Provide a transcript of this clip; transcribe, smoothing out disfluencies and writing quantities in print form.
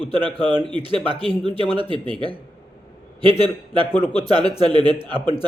उत्तराखंड इथले बाकी हिंदूंच्या मनात येत नाही का? हे जर लाखो लोक चालत चाललेले आहेत, आपण.